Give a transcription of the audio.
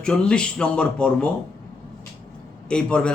40 নম্বর পর্ব। এই পর্বের।